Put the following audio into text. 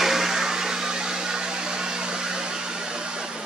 (no speech)